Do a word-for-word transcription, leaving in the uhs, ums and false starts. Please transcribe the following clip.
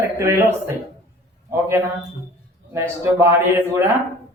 Correct వేలో వస్తాయి, ఓకేనా? Next body age కూడా.